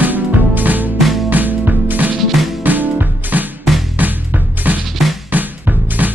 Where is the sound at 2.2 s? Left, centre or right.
Centre.